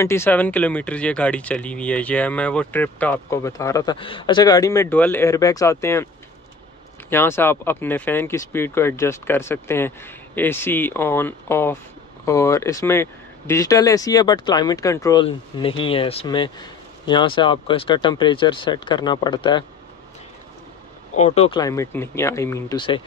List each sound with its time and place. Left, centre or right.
0.0 s speech: centre
7.1 s speech: centre
21.2 s speech: left